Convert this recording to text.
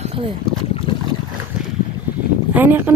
Qilyapti. Ayni.